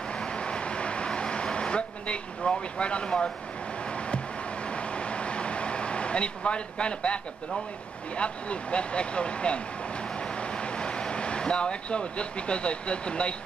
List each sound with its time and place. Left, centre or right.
0.2 s vehicle: left
4.6 s vehicle: left
8.2 s speech: left